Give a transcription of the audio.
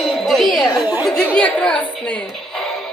Две красные.